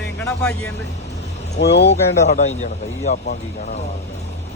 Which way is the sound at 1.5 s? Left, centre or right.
Left.